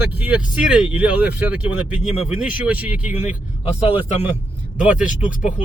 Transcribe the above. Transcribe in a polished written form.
Так як Сірія, але все-таки вона підніме винищувачі, які у них осталось там 20 штук з походу.